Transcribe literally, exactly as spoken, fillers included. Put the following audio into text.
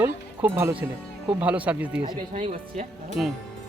খুব ভালো ছেলে, খুব ভালো সার্ভিস দিয়েছে। হুম।